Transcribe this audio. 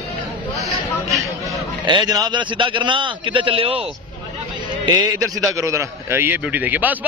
ए जनाब, जरा सीधा करना, किधर चले हो? ए इधर सीधा करो जरा। ये ब्यूटी देखिए, बस।